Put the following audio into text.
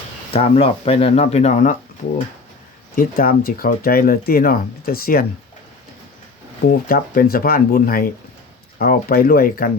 ตามรอบไปแล้วเนาะพี่น้องเนาะผู้ ติดตามสิเข้าใจเลยที่เนาะจะเซียน ปูจับเป็นสะพานบุญให้ เอาไปรวยกัน